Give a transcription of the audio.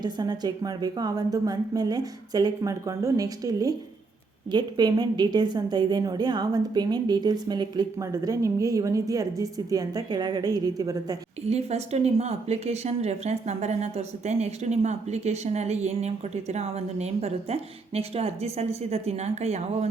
ಸ್ಟೇಟಸನ್ನು check ಮಾಡಬೇಕು. ಆ ಒಂದು ಮಂತ್ ಮೇಲೆ ಸೆಲೆಕ್ಟ್ ಮಾಡಿಕೊಂಡು ನೆಕ್ಸ್ಟ್ ಇಲ್ಲಿ get payment details ಅಂತ ಇದೆ ನೋಡಿ. ಆ ಒಂದು ಪೇಮೆಂಟ್ ಡೀಟೇಲ್ಸ್ ಮೇಲೆ ಕ್ಲಿಕ್ ಮಾಡಿದ್ರೆ ನಿಮಗೆ ಯುವನಿಧಿ ಅರ್ಜಿ ಸ್ಥಿತಿ ಅಂತ ಕೆಳಗಡೆ ಈ ರೀತಿ ಬರುತ್ತೆ. ಇಲ್ಲಿ ಫಸ್ಟು ನಿಮ್ಮ ಅಪ್ಲಿಕೇಶನ್ ರೆಫರೆನ್ಸ್ ನಂಬರನ್ನು ತೋರಿಸುತ್ತೆ. ನೆಕ್ಸ್ಟು ನಿಮ್ಮ ಅಪ್ಲಿಕೇಶನಲ್ಲಿ ಏನು ನೇಮ್ ಕೊಟ್ಟಿರ್ತೀರೋ ಆ ಒಂದು ನೇಮ್ ಬರುತ್ತೆ. ನೆಕ್ಸ್ಟು ಅರ್ಜಿ ಸಲ್ಲಿಸಿದ ದಿನಾಂಕ ಯಾವ.